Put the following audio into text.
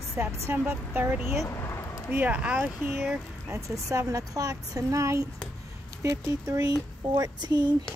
September 30th. We are out here until 7 o'clock tonight. 5314.